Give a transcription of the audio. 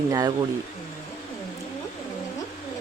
പിന്നാലെ കൂടി.